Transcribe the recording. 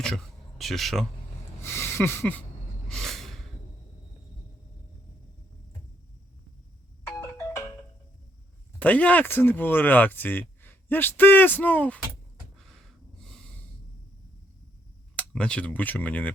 Чи що? Та як це не було реакції? Я ж тиснув. Значить, Бучу мені не.